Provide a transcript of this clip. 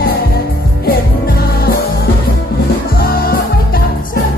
เห็นหน้า ฝากไว้กับฉัน